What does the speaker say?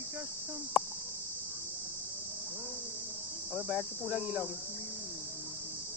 अबे बैट तो पूरा गीला हो गया।